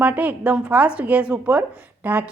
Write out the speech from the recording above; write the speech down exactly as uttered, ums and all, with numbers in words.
માટે એકદમ fast gas ઉપર ઢાંકી.